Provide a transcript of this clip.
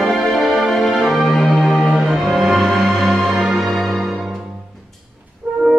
(no speech)